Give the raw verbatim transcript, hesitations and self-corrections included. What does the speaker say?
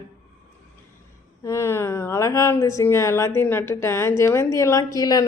அழகாக இருந்துச்சுங்க. எல்லாத்தையும் நட்டுட்டேன். ஜெவந்தியெல்லாம் கீழே.